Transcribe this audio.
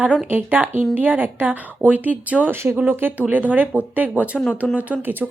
কারণ এটা ইন্ডিয়ার একটা ঐতিহ্য, সেগুলোকে তুলে ধরে প্রত্যেক বছর নতুন নতুন কিছু।